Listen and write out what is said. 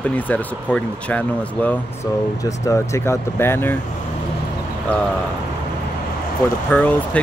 Companies that are supporting the channel as well. So just take out the banner for the pearls.